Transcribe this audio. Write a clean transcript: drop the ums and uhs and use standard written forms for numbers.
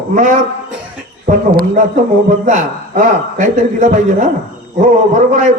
मग? पण हुंडाचा मोबदला काहीतरी दिला पाहिजे ना. हो, बरोबर आहे.